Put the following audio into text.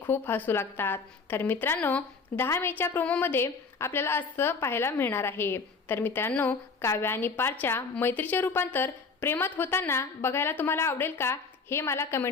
खूप हसू लागतात. तर मित्रांनो, 10 मेच्या प्रोमोमध्ये आपल्याला असं पाहायला मिळणार आहे. तर मित्रांनो, काव्या आणि पार्थच्या मैत्रीचे रूपांतर प्रेमात होताना बघायला तुम्हाला आवडेल का, हे मला कमेंट.